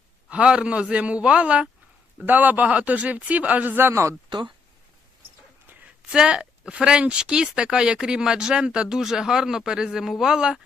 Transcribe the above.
Гарно зимувала, дала багато живців, аж занадто. Це French Kiss, така як Рім Маджента, дуже гарно перезимувала.